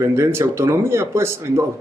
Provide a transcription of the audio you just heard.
Independencia, autonomía, pues.